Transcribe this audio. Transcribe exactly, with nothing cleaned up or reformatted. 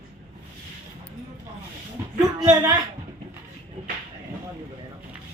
หยุดเลยนะ